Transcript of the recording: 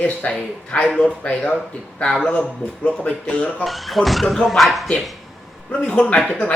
ใส่ท้ายรถไปแล้วติดตามแล้วก็บุกแล้วก็ไปเจอแล้วก็ชนจนเขาบาดเจ็บ แล้วมีคนบาดเจ็บตั้งหลาย